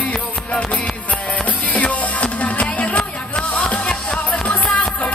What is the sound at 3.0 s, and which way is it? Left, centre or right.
Music, left.